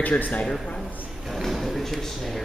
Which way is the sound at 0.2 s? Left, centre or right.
Left.